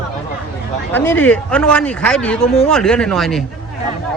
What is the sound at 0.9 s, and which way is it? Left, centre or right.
Speech, centre.